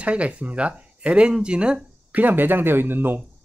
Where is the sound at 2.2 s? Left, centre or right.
Right.